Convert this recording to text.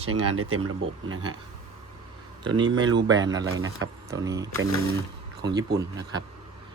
ใช้งานได้เต็มระบบนะฮะ ตัวนี้ไม่รู้แบรนด์อะไรนะครับ ตัวนี้เป็น ของญี่ปุ่นนะครับ